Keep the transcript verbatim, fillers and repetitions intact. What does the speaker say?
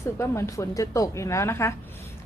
สึกว่าเหมือนฝนจะตกอีกแล้วนะคะ